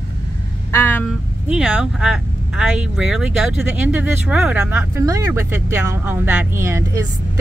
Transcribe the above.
You know, I rarely go to the end of this road. I'm not familiar with it down on that end. Is